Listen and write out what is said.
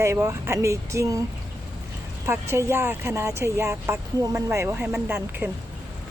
ได้บ่อันนี้กิ่ง ผักชะยาคณะชะยาปักหัวมันไว้บ่ให้มันดันขึ้น